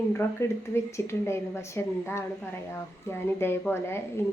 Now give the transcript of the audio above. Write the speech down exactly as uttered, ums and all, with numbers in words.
Intro ഒക്കെ എടുത്ത് വെച്ചിട്ടുണ്ടായിരുന്നു. പക്ഷെ എന്താണ് പറയുക, ഞാൻ ഇതേപോലെ.